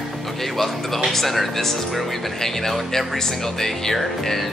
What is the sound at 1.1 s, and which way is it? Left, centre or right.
Music, centre.